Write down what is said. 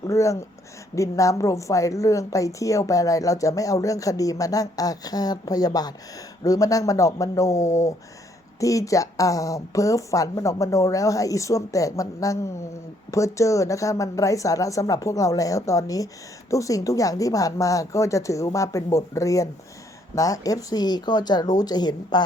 เรื่อง ดินน้ำลมไฟเรื่องไปเที่ยวไปอะไร เราจะไม่เอาเรื่องคดีมานั่งอาฆาตพยาบาท หรือมานั่งมานอกมโน ที่จะ เพ้อฝันมานอกมโนแล้วให้อีส้วมแตกมันนั่งเพ้อเจ้อนะคะ มันไร้สาระสำหรับพวกเราแล้วตอนนี้ทุกสิ่งทุกอย่างที่ผ่านมาก็จะถือมาเป็นบทเรียน นะ FC ก็จะรู้จะเห็นไป